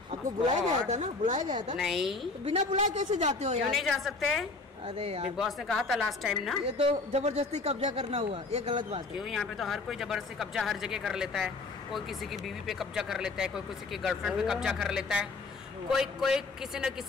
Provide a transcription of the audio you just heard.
आपको बुलाया गया था ना? बुलाया गया था? नहीं। तो बिना बुलाए कैसे जाते हो यार? क्यों नहीं जा सकते? अरे यार, बिग बॉस ने कहा था लास्ट टाइम ना। ये तो जबरदस्ती कब्जा करना हुआ, ये गलत बात है। क्यों, यहाँ पे तो हर कोई जबरदस्ती कब्जा हर जगह कर लेता है। कोई किसी की बीवी पे कब्जा कर लेता है, कोई किसी की गर्लफ्रेंड पे कब्जा कर लेता है, कोई किसी न किसी।